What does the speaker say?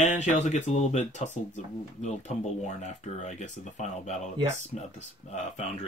And she also gets a little bit tousled, a little tumble worn after, I guess, in the final battle at the foundry.